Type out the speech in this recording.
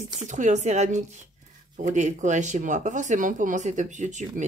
Petite citrouille en céramique pour décorer chez moi. Pas forcément pour mon setup YouTube, mais